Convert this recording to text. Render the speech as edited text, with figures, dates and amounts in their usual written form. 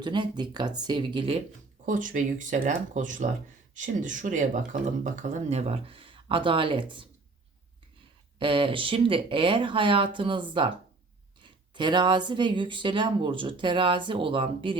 Dikkat sevgili koç ve yükselen koçlar. Şimdi şuraya bakalım, bakalım ne var. Adalet. Şimdi eğer hayatınızda terazi ve yükselen burcu terazi olan biri